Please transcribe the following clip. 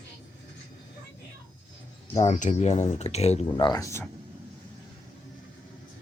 나한테 미안하니까 데리고 나갔어.